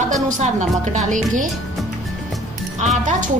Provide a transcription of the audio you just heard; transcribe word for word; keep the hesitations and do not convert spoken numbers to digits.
अनुसार नमक डालेंगे, आधा छोटा।